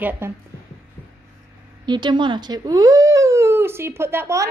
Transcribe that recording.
Get them. You've done one or two. Ooh, so you put that one.